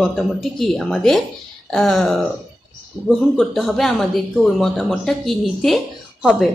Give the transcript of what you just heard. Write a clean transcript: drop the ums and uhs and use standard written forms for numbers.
মতামতটি কি আমাদের গ্রহণ করতে হবে, আমাদেরকে ওই মতামতটা কি নিতে হবে।